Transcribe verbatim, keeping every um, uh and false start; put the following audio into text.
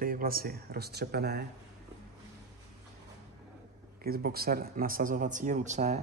Ty vlasy roztřepené. Kickboxer nasazovací ruce.